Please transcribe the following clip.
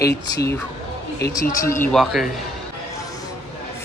ATTE Walker.